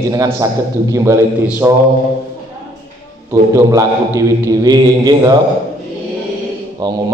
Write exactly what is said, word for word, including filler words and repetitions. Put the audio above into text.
Jenengan saged dugi balai desa, bodho mlaku dhewe-dhewe, nggih to? Wong.